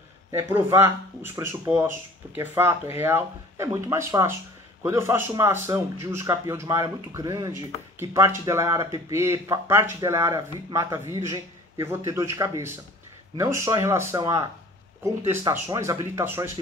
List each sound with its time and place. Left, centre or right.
0.3 s a man's voice: centre